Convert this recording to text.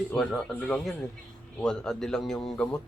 Ano lang yan eh. One a day lang yung gamot.